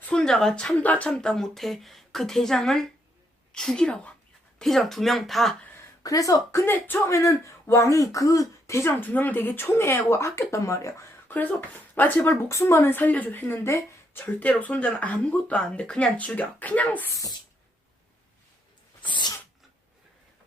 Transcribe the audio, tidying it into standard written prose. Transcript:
손자가 참다 참다 못해 그 대장을 죽이라고 합니다. 대장 두 명 다. 그래서 근데 처음에는 왕이 그 대장 두 명을 되게 총애하고 아꼈단 말이에요. 그래서 아, 제발 목숨만은 살려줘 했는데 절대로 손자는 아무것도 안 돼. 그냥 죽여. 그냥.